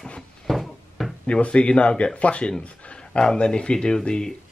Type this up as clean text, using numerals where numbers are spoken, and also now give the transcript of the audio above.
You will see you now get flashings, and then if you do the